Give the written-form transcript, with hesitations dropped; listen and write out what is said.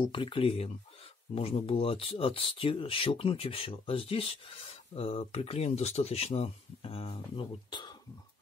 Приклеен. Можно было отщелкнуть и все. А здесь приклеен достаточно, ну вот,